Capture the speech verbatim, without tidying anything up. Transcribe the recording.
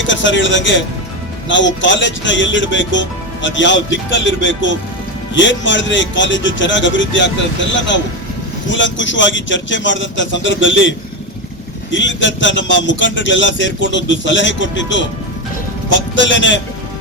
Sir ಹೇಳ್ದಂಗೆ ನಾವು ಕಾಲೇಜ್ನ ಎಲ್ಲಿಡಬೇಕು, ಅದು ಯಾವ ದಿಕ್ಕಲ್ಲಿರ್ಬೇಕು, ಏನ್ ಮಾಡಿದ್ರೆ ಈ ಕಾಲೇಜು ಚೆನ್ನಾಗಿ ಅಭಿವೃದ್ಧಿ ಆಗ್ತದೆ ಅಂತೆಲ್ಲ ನಾವು ಕೂಲಂಕುಷವಾಗಿ ಚರ್ಚೆ ಮಾಡಿದಂತ ಸಂದರ್ಭದಲ್ಲಿ ಇಲ್ಲಿದ್ದಂತ ನಮ್ಮ ಮುಖಂಡರುಗಳೆಲ್ಲ ಸೇರ್ಕೊಂಡು ಒಂದು ಸಲಹೆ ಕೊಟ್ಟಿದ್ದು, ಪಕ್ಕದಲ್ಲೇನೆ.